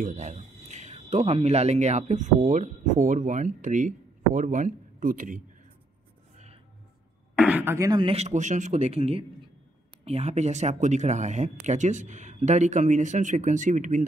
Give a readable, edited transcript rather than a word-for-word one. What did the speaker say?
हो जाएगा। तो हम मिला लेंगे यहाँ पे 4 4 1 3 4 1 2 3। अगेन हम नेक्स्ट क्वेश्चन को देखेंगे। यहाँ पे जैसे आपको दिख रहा है क्या चीज़, the recombination frequency between।